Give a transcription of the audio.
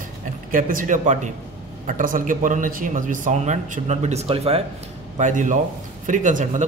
And capacity of party, 18 साल के ऊपर होना चाहिए, must be sound mind, should not be disqualified by the law. Free consent मतलब।